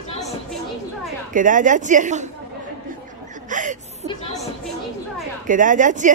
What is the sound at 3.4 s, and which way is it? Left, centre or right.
Chuckle, right.